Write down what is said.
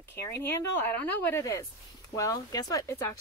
Carrying handle? I don't know what it is. Well, guess what? It's actually